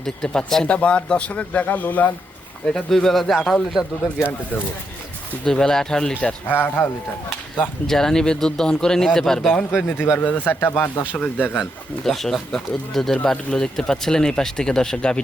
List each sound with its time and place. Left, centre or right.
0.0 s a man's voice: centre; by 2.1 s left
2.6 s speech: centre
5.5 s speech: centre
6.5 s a man's voice: left
7.9 s speech: centre
10.2 s a man's voice: left
12.0 s speech: centre